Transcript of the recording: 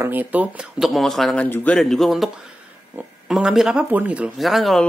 Itu untuk mengosongkan tangan juga dan juga untuk mengambil apapun gitu loh. Misalkan kalau